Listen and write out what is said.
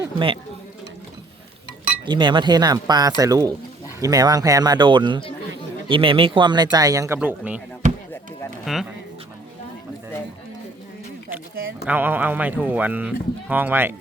แม่ อีแม่มาเทน้ำปลาใส่ลูก อีแม่วางแผนมาโดน อีแม่มีความในใจหยังกับลูกนี่ หึ เอาไม้ถูอันฮองไว้